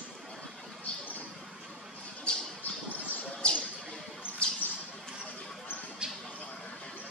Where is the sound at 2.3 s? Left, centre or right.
Left.